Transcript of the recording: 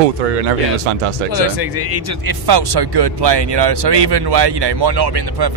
Pulled through and everything was fantastic. One of those things, it felt so good playing, you know. So even where, you know, it might not have been the perfect